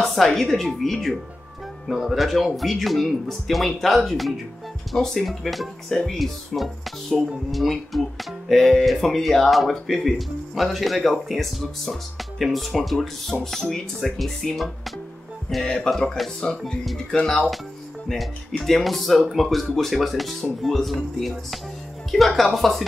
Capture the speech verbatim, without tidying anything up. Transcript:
Saída de vídeo, não, na verdade é um vídeo in, você tem uma entrada de vídeo. Não sei muito bem para que serve isso, não sou muito é, familiar ao F P V, mas achei legal que tem essas opções. Temos os controles de som switches aqui em cima, é, para trocar de, de, de canal, né? E temos uma coisa que eu gostei bastante, são duas antenas, que acaba facilitando.